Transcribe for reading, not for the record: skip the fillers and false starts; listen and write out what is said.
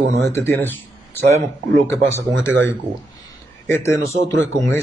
Bueno, este tiene, sabemos lo que pasa con este gallo en Cuba. Este de nosotros es con